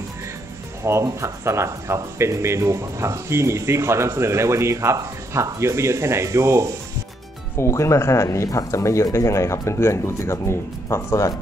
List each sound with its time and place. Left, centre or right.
0.8 s speech: right
7.5 s speech: left